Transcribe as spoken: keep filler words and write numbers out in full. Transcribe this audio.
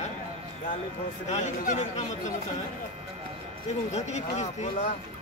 गाली गाली देने का मतलब होता है। देखो उधर की भी पुलिस थी।